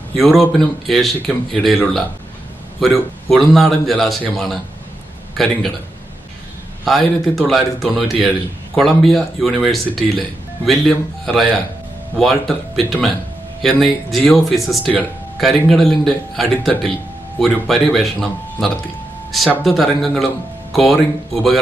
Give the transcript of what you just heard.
യൂറോപ്പിനും ഏഷ്യയ്ക്കും ഇടയിലുള്ള ഒരു ഉൾനാടൻ ജലാശയമാണ് കരിങ്കടൽ. 1997 കൊളംബിയ യൂണിവേഴ്സിറ്റിയിലെ വില്യം റയാൻ, വാൾട്ടർ പിറ്റ്മാൻ എന്നീ ജിയോഫിസിസ്റ്റുകൾ കരിങ്കടലിന്റെ അടിത്തട്ടിൽ ഒരു പര്യവേഷണം നടത്തി. ശബ്ദ തരംഗങ്ങളും കോറിംഗ്.